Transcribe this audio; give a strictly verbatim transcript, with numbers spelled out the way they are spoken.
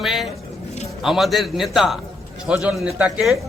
আমাদের নেতা ছজন নেতাকে।